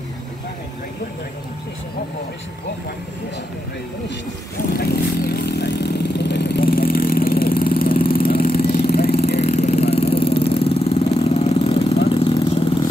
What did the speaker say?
(no speech)